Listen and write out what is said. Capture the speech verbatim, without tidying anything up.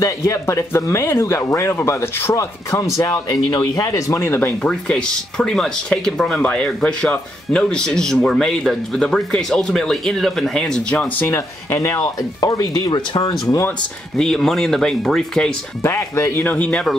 That yet, but if the man who got ran over by the truck comes out and, you know, he had his Money in the Bank briefcase pretty much taken from him by Eric Bischoff, no decisions were made. The, the briefcase ultimately ended up in the hands of John Cena, and now R V D returns, wants the Money in the Bank briefcase back that, you know, he never